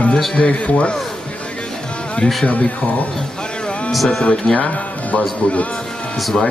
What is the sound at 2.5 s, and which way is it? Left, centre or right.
Speech, left.